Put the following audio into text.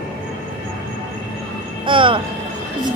Ugh.